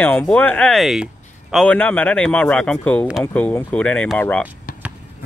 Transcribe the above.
Boy, hey. Oh, no, man, that ain't my rock. I'm cool. I'm cool. I'm cool. That ain't my rock.